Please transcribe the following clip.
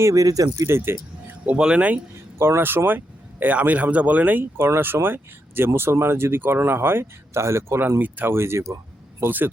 বেরোতেন পিটাইতে। ও বলে নাই করোনার সময়, আমির হামজা বলে নাই করোনার সময় যে মুসলমানের যদি করোনা হয় তাহলে কোরআন মিথ্যা হয়ে যাব, বলছে।